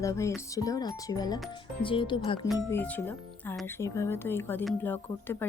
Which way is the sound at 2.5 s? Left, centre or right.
Centre.